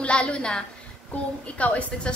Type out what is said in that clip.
Lalo na kung ikaw is